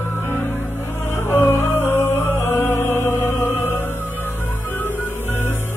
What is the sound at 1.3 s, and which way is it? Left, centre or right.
Music, left.